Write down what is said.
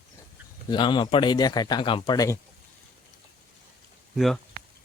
જો આમાં પડે દેખાય, ટાંકામાં પડે જો.